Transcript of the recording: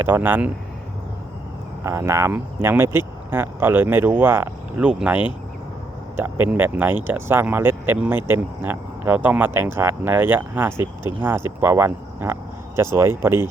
ตอนนั้น หนามยังไม่พลิกนะก็เลยไม่รู้ว่าลูกไหน จะเป็นแบบไหนจะสร้างเมล็ดเต็มไม่เต็มนะเราต้องมาแต่งขาดในระยะ 50 ถึง 50 กว่าวันนะฮะจะสวยพอดี